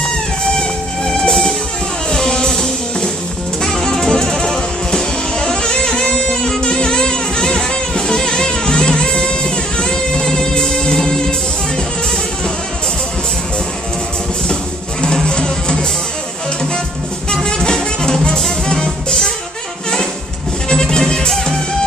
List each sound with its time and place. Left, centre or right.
0.0 s music: left
6.3 s music: centre
14.5 s music: left
17.5 s music: centre
20.6 s music: centre